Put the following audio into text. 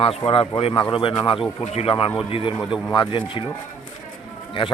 নামাজ পড়ার পরে মাগরিবের নামাজ ও পড়ছিল, আমার মসজিদের মধ্যে মুয়াজ্জিন ছিল।